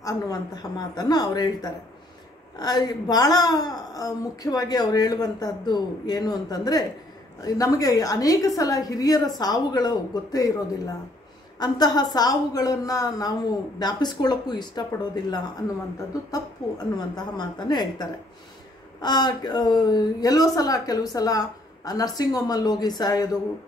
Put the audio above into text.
ಅನ್ನುವಂತಹ ಮಾತನ್ನು ಅವ್ರು ಹೇಳ್ತಾರೆ. ಭಾಳ ಮುಖ್ಯವಾಗಿ ಅವ್ರು ಹೇಳುವಂತಹದ್ದು ಏನು ಅಂತಂದರೆ, ನಮಗೆ ಅನೇಕ ಸಲ ಹಿರಿಯರ ಸಾವುಗಳು ಗೊತ್ತೇ ಇರೋದಿಲ್ಲ, ಅಂತಹ ಸಾವುಗಳನ್ನು ನಾವು ಜ್ಞಾಪಿಸ್ಕೊಳ್ಳೋಕ್ಕೂ ಇಷ್ಟಪಡೋದಿಲ್ಲ ಅನ್ನುವಂಥದ್ದು ತಪ್ಪು ಅನ್ನುವಂತಹ ಮಾತನ್ನು ಹೇಳ್ತಾರೆ. ಎಲ್ಲೋ ಸಲ ಕೆಲವು ಸಲ ನರ್ಸಿಂಗ್ ಹೋಮಲ್ಲಿ ಹೋಗಿ ಸಾಯೋದು.